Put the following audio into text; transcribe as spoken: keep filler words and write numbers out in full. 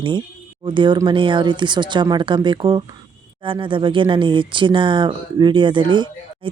ದೇವ್ರ ಮನೆ ಯಾವ ರೀತಿ ಸ್ವಚ್ಛ ಮಾಡ್ಕೊಬೇಕು ವಿಧಾನದ ಬಗ್ಗೆ ನಾನು ಹೆಚ್ಚಿನ ವಿಡಿಯೋದಲ್ಲಿ.